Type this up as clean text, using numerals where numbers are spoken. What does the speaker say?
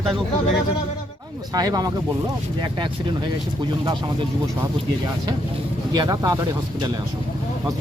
সাহেব আমাকে বললো যে একটা অ্যাক্সিডেন্ট হয়ে গেছে, পূজন দাস আমাদের যুব সভাপতি যে আছে, গিয়াদা তাড়াতাড়ি হসপিটালে আসো।